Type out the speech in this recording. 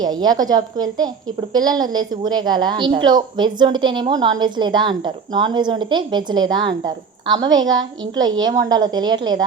అయ్యాక జాబ్కి వెళ్తే ఇప్పుడు పిల్లల్ని వదిలేసి ఊరేగాల. ఇంట్లో వెజ్ వండితేనేమో నాన్ వెజ్ లేదా అంటారు, నాన్ వెజ్ వండితే వెజ్ లేదా అంటారు. అమ్మవేగా ఇంట్లో ఏం వండాలో తెలియట్లేదా?